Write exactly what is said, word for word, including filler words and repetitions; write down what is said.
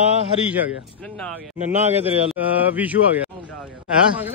हरीश आ गया, नन्ना आ गया, नन्ना आ गया तेरे वाल, विशु आ गया, मुंडा आ गया। हैं?